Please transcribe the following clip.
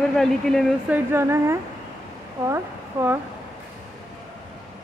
Valley के लिए हमें उस साइड जाना है और फॉर।